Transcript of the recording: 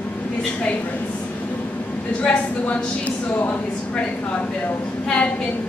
His favourites. The dress, the one she saw on his credit card bill, hairpin.